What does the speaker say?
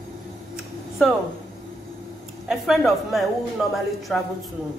So, a friend of mine who normally travel to